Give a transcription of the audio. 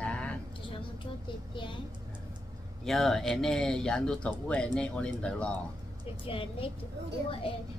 Giờ em nè dán đu thổ em nè ô lên đời lò.